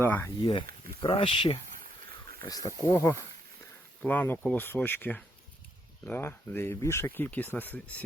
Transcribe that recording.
Да, є і кращі. Ось такого плану колосочки, да, де є більша кількість.